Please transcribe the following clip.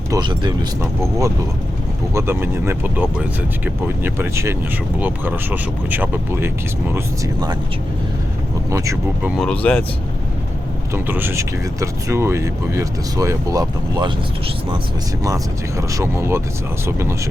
Теж дивлюсь на погоду. Погода мені не подобається тільки по одній причині, що було б хорошо, щоб хоча б були якісь морозці на ніч. От ночі був би морозець, потім трошечки вітерцю, і повірте, соя була б там влажністю 16-18 і хорошо молотиться, особливо ще.